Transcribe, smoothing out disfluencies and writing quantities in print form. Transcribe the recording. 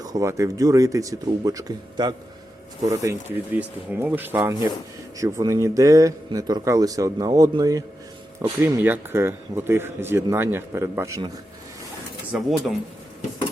Ховати в дюрити ці трубочки, так, в коротенькі відрізки гумових шлангів, щоб вони ніде не торкалися одна одної, окрім як в отих з'єднаннях, передбачених заводом.